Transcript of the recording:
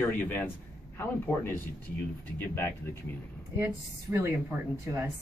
Charity events. How important is it to you to give back to the community? It's really important to us.